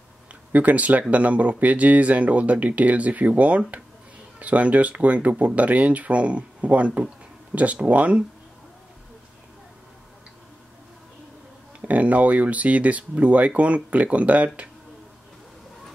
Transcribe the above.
You can select the number of pages and all the details if you want. So I'm just going to put the range from 1 to just 1. And now you will see this blue icon, click on that.